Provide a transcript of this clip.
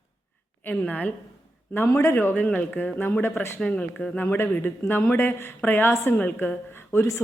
എന്നാൽ നമ്മുടെ രോഗങ്ങൾക്ക്, നമ്മുടെ പ്രശ്നങ്ങൾക്ക്, നമ്മുടെ പ്രയാസങ്ങൾക്ക് ഒരു